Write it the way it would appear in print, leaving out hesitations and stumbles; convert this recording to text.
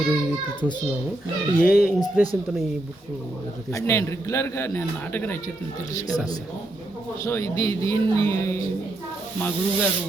ఇప్పుడు చూస్తున్నాము. ఏ ఇన్స్పిరేషన్తో ఈ బుక్? అంటే నేను రెగ్యులర్గా నాటక రచయితను తెలుసు కదా మీకు. సో దీన్ని మా గురువుగారు.